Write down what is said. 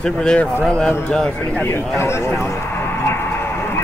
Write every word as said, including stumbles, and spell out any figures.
Super there from Evan Johnson.